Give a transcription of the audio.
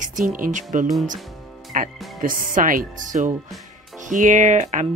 16-inch balloons at the side. So here I'm